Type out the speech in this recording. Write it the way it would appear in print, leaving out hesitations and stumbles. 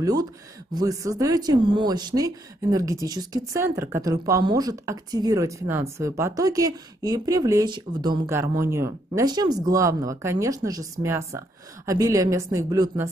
Блюд вы создаете мощный энергетический центр, который поможет активировать финансовые потоки и привлечь в дом гармонию. Начнем с главного, конечно же, с мяса. Обилие мясных блюд на